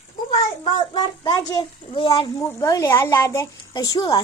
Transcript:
Bu balıklar bence böyle yerlerde yaşıyorlar.